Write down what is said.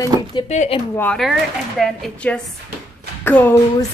Then you dip it in water and then it just goes.